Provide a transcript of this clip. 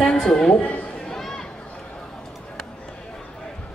三组。